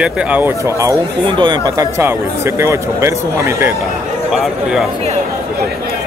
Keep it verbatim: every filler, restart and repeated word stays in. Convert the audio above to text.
siete a ocho, a un punto de empatar Chawi. siete a ocho versus Mamiteta. Partidazo.